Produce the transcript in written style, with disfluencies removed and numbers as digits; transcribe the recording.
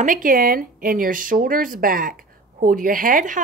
Stomach in and your shoulders back. Hold your head high.